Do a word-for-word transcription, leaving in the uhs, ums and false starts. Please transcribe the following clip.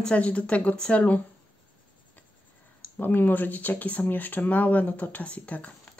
Do tego celu, bo mimo że dzieciaki są jeszcze małe, no to czas i tak.